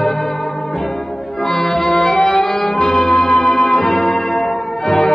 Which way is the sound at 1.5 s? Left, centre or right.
Centre.